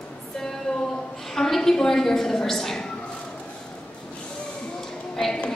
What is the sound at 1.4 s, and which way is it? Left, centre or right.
A woman's voice, centre.